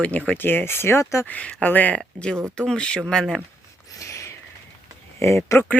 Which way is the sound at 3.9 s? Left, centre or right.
Left.